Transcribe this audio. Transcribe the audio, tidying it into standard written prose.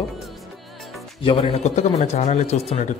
ఎవరైనా కొత్తగా మన ఛానల్ని చూస్తున్నట్టు.